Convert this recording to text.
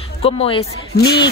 Cómo es mi